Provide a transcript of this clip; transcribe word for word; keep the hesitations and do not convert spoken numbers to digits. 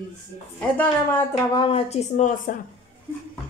Ito na mga trabaho, mga chismosa.